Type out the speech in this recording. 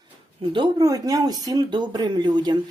Доброго дня усім добрим людям.